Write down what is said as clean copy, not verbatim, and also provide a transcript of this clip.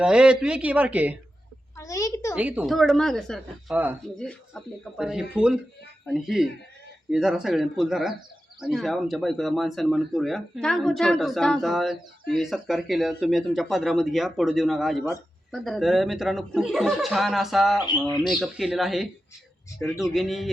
ए, तू ये की बारके. अगं, ये की तू. ये की तू. थोडं माग सारखा. हा. म्हणजे आपले कपाळ. तर ही फुल आणि ही हे धरा, सगळ्यांनी फुल धरा आणि ह्या आमच्या बायकोचा मान सन्मान करूया. आणि Thank you, thank you, छोटासा आमचा हे सत्कार केला, तुम्ही तुमच्या पदरामध्ये घ्या, पडू देऊ नका अजिबात. पदरात. तर मित्रांनो, खूप खूप छान असा मेकअप केलेला आहे. तर दोघींनी.